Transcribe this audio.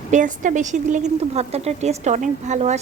পেঁয়াজটা বেশি দিলে কিন্তু ভর্তাটার টেস্ট অনেক ভালো আসে।